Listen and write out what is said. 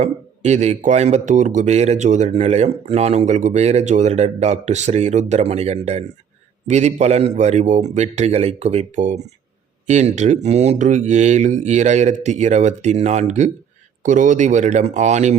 இது கோயம்புத்தூர் குபேர ஜோதிட நிலையம். நான் உங்கள் குபேர ஜோதிடர் டாக்டர் ஸ்ரீ ருத்ரமணிகண்டன். விதிப்பலன் வருவோம், வெற்றிகளை குவிப்போம். இன்று 3/7/2024 குரோதி வருடம் ஆனி.